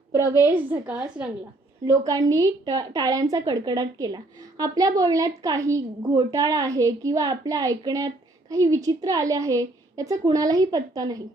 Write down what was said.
प्रवेश झकास रंगला. लोकांनी टाळ्यांचा कडकडाट केला. आपल्या बोलण्यात काही घोटाळा आहे किंवा आपल्या ऐकण्यात काही विचित्र आले आहे याचा कुणालाही पत्ता नाही.